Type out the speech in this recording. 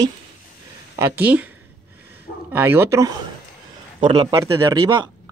Aquí hay otro por la parte de arriba.